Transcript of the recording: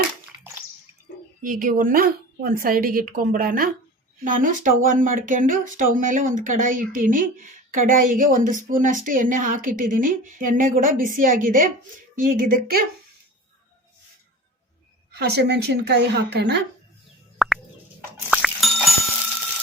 ಈಗ ಇವನ್ನ ಒಂದು ಸೈಡಿಗೆ ಇಟ್ಕೊಂಬಿಡೋಣ. ನಾನು ಸ್ಟವ್ ಆನ್ ಮಾಡ್ಕೊಂಡು ಸ್ಟವ್ ಮೇಲೆ ಒಂದು ಕಡಾಯಿ ಇಟ್ಟೀನಿ. ಕಡಾಯಿಗೆ ಒಂದು ಸ್ಪೂನಷ್ಟು ಎಣ್ಣೆ ಹಾಕಿಟ್ಟಿದ್ದೀನಿ. ಎಣ್ಣೆ ಕೂಡ ಬಿಸಿಯಾಗಿದೆ. ಈಗ ಇದಕ್ಕೆ ಹಸಿಮೆಣ್ಸಿನ್ಕಾಯಿ ಹಾಕೋಣ.